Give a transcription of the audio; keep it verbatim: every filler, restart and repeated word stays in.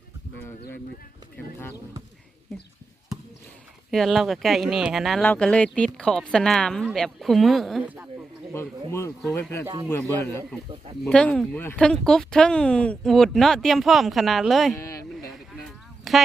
เออเฮือนมันแคมทาง เฮือนเราก็ใกล้แน่หั้นนะเราก็เลยติดขอบสนามแบบคู่มือ เบิ่งเมื่อโควิดพระถึงเมื่อเบิ่งแล้ว ทึงทึงกรุ๊ปทึงวุดเนาะเตรียมพร้อมขนาดเลย แม่นมันแดดนะ ใคร